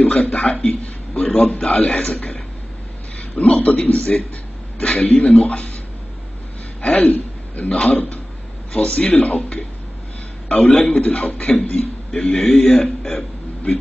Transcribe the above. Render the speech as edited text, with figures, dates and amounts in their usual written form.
وخدت حقي بالرد على هذا الكلام. النقطة دي بالذات تخلينا نقف. هل النهارده فصيل الحكام أو لجنة الحكام دي اللي هي